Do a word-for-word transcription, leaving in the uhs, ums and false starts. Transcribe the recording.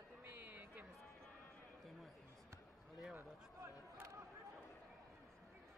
Ti mi kemijsku. To je moja kemijska. Ali evo, daću ti.